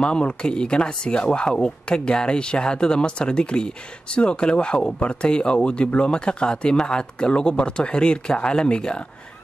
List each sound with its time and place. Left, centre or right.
0.0 s speech: centre